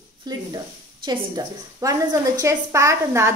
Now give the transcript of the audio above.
Flit chest. One is on the chest part and the